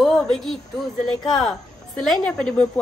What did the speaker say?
Oh, begitu Zulaikha. Selain daripada berpuasa,